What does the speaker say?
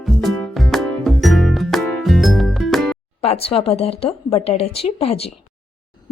पाचवा पदार्थ बटाट्याची भाजी.